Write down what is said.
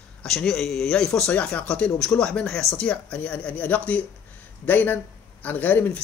عشان يلاقي فرصة يعفي عن قاتله، ومش كل واحد منا هيستطيع ان يقضي دينا عن غارم في.